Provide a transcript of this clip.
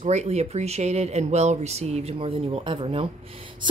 Greatly appreciated and well received, more than you will ever know.